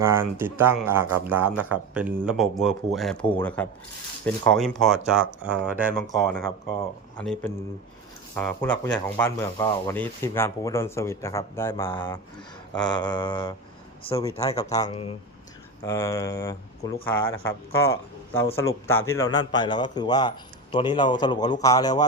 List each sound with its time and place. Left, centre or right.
0.0 s speech: centre